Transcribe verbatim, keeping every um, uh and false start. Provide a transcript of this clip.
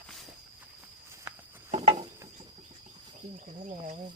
กินคนละแมว